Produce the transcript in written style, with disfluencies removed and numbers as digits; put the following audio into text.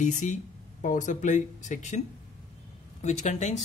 DC power supply section, which contains